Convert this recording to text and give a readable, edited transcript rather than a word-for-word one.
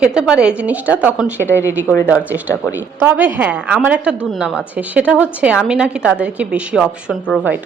খেতে পারে এই জিনিসটা, তখন সেটাই রেডি করে দেওয়ার চেষ্টা করি। তবে হ্যাঁ, আমার একটা দুর্নাম আছে, সেটা হচ্ছে আমি নাকি তাদেরকে বেশি অপশন প্রোভাইড।